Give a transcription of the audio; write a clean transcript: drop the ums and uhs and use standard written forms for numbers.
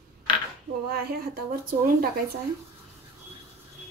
ओवा आहे हातावर चोळून टाकायचा आहे.